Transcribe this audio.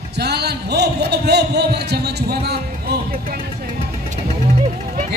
Jalan, hop, hop, hop, hop, aja maju Bapak. Hop.